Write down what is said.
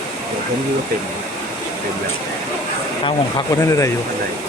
ผมอยู่เต็ม เต็มแล้ว หาห้องพักบ่ทันได้อยู่ อะไร